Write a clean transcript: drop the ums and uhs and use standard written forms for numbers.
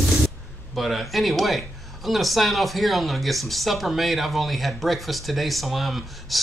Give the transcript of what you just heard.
But anyway, I'm going to sign off here. I'm going to get some supper made. I've only had breakfast today, so I'm